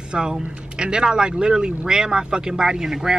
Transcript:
So, and then I like literally ran my fucking body in the ground.